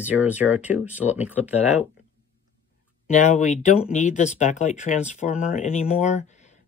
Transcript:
002, so let me clip that out. Now we don't need this backlight transformer anymore.